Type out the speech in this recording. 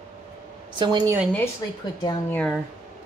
So when you initially put down your